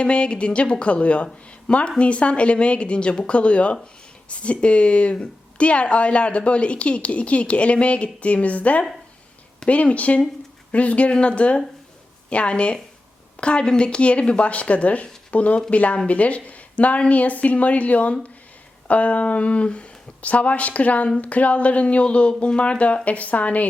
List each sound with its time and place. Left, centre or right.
0.0 s a woman's voice: left